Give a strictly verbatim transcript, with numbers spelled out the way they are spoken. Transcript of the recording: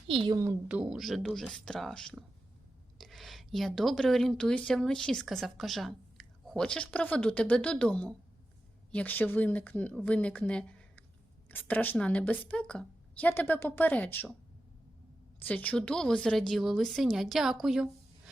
І йому дуже-дуже страшно. Я добре орієнтуюся вночі, сказав кажан. Хочеш, проведу тебе додому? Якщо виникне, виникне страшна небезпека, я тебе попереджу. Це чудово, зраділо лисеня, дякую.